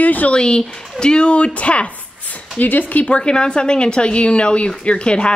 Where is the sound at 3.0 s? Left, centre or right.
Left.